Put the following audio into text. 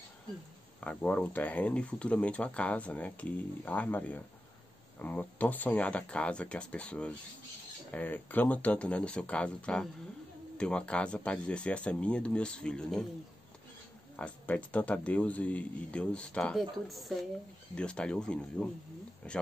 Agora um terreno e futuramente uma casa, né? Que, ah, Maria, é uma tão sonhada casa que as pessoas clamam tanto, né? No seu caso, para ter uma casa para dizer assim, essa é minha e dos meus filhos, né? Pede tanto a Deus e Deus está... Que dê tudo certo. Deus está lhe ouvindo, viu? Eu já